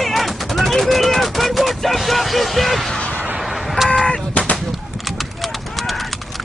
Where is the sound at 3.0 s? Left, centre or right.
Left.